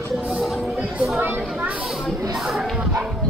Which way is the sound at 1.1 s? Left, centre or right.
Right.